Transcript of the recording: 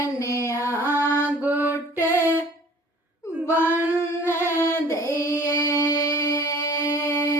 बन्नेआ गुट्ट बन्न देइये।